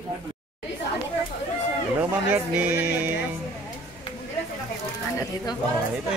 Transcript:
Hello, Ma'am Yadni. Ano dito? Oh, ito.